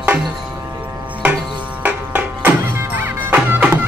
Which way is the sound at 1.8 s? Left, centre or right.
Right.